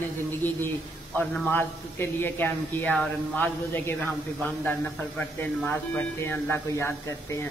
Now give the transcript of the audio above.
ने ज़िंदगी दी और नमाज के लिए कायम किया और नमाज रोज़े के भी हम पाबंद नफल पढ़ते हैं, नमाज पढ़ते हैं, अल्लाह को याद करते हैं।